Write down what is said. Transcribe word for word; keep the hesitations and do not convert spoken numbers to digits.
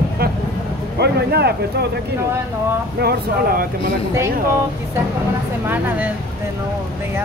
Hoy no hay nada, pues todo tranquilo. No, no. Mejor sola, va, que mal acompañada. Tengo quizás como una semana de, de no, de ya.